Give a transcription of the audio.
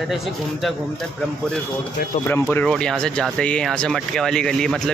ऐसे घूमते घूमते ब्रह्मपुरी रोड पे, तो ब्रह्मपुरी रोड यहाँ से जाते ही यहाँ से मटके वाली गली, मतलब।